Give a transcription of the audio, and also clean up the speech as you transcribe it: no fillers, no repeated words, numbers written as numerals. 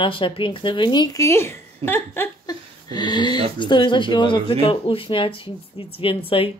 Nasze piękne wyniki, z których to się można tylko uśmiać, nic więcej.